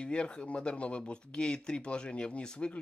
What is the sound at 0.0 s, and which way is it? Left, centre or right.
Speech, centre.